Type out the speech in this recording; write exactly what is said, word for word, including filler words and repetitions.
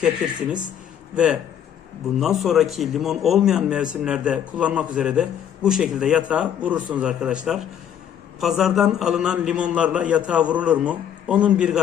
Tüketirsiniz ve bundan sonraki limon olmayan mevsimlerde kullanmak üzere de bu şekilde yatağa vurursunuz arkadaşlar. Pazardan alınan limonlarla yatağa vurulur mu? Onun bir